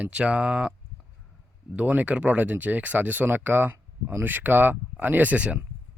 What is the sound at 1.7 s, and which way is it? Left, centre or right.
Speech, right.